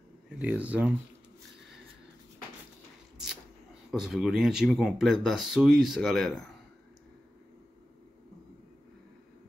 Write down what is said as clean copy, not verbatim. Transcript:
Beleza. Nossa figurinha, time completo da Suíça, galera.